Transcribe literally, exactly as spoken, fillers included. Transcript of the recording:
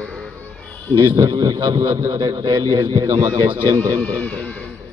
Newspaper में लिखा हुआ था that Delhi has become a gas chamber.